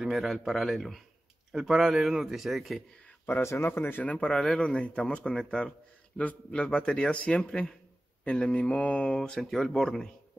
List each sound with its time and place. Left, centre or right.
0.1 s a man's voice: centre
1.5 s a man's voice: centre
3.4 s speech: left
4.0 s speech: left
4.3 s speech: centre
4.6 s speech: left
9.4 s a man's voice: centre